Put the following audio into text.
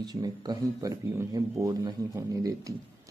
में कहीं पर भी उन्हें बोर नहीं होने देती।